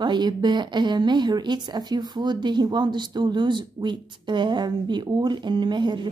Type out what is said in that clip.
طيب، ماهر eats a few food، he wants to lose weight. بيقول ان ماهر.